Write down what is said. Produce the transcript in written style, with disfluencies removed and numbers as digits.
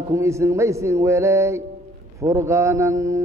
Isin maysin weeley furqaanan.